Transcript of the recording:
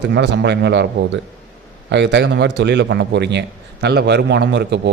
மேலே சம்பளம் இனிமேல் வரப்போகுது. அதுக்கு தகுந்த மாதிரி தொழிலை பண்ண போகிறீங்க. நல்ல வருமானமும் இருக்க போகுது.